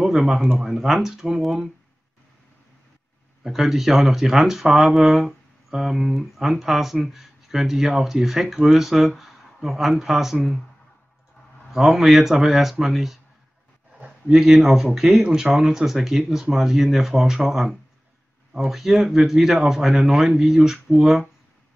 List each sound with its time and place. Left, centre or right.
0.0 s speech: centre
3.4 s speech: centre
11.7 s speech: centre
13.9 s a sound: right
14.3 s speech: centre
15.2 s speech: centre
15.5 s speech: centre